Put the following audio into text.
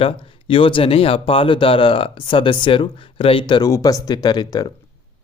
ಯೋಜನೆಯ ಪಾಲುದಾರ ಸದಸ್ಯರು, ರೈತರು ಉಪಸ್ಥಿತರಿದ್ದರು.